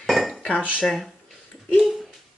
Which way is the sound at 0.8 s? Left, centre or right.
Centre.